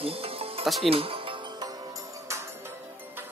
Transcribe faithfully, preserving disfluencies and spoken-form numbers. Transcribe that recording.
Tas ini.